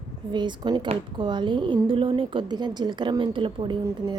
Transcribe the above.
వేసుకొని కలుపుకోవాలి. ఇందులోనే కొద్దిగా జీలకర్ర మెంతుల పొడి ఉంటుంది.